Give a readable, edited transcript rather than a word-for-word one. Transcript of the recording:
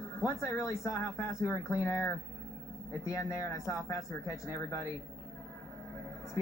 Once I really saw how fast we were in clean air at the end there, and I saw how fast we were catching everybody.